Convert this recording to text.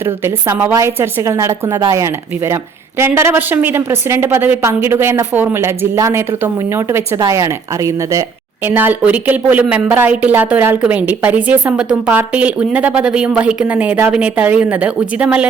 നേതൃത്വത്തിൽ സമവായ ചർച്ചകൾ നടക്കുന്നതായാണ് വിവരം. 2.5 വർഷം വീതം പ്രസിഡന്റ് പദവി പങ്കിടുക എന്ന ഫോർമുല ജില്ലാ നേതൃത്വം മുന്നോട്ട് വെച്ചതായാണ് അറിയുന്നത്. എന്നാൽ ഒരിക്കൽ പോലും മെമ്പറായിട്ടില്ലാത്ത ഒരാൾക്ക് വേണ്ടി പരിചയസമ്പത്തും പാർട്ടിയിൽ ഉന്നത പദവിയും വഹിക്കുന്ന നേതാവിനെ തഴയുന്നത് ഉചിതമല്ല.